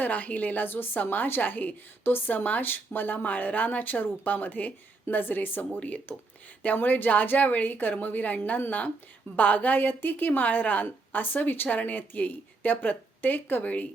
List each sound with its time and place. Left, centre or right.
0.0 s a woman's voice: left